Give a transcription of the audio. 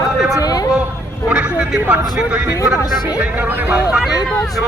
যে প্রতি বছর দেব আসে, তো এই বছর।